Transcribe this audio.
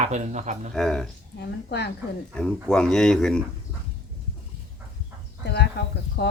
เพิ่นเนาะครับเนาะ เออ ให้มันกว้างขึ้น ให้มันกว้างใหญ่ขึ้น แต่ว่าเขาก็ขอ